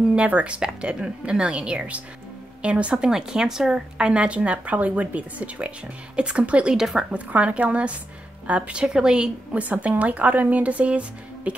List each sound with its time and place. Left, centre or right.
0.1 s a woman's voice: right
6.7 s speech: centre
7.2 s a woman's voice: right
9.6 s a woman's voice: right